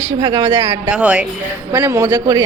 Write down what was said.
বেশিরভাগ আমাদের আড্ডা হয়, মানে মজা করি।